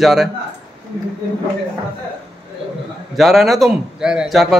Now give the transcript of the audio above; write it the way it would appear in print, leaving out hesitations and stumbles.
जा रहा है, जा रहा है ना तुम? 4-5।